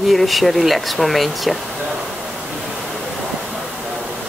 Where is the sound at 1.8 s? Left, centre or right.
Centre.